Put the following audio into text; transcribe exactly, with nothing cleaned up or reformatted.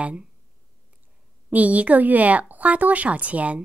你一个月花多少钱？